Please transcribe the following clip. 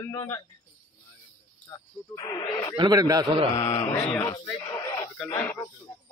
కనపడిందా సోదరా?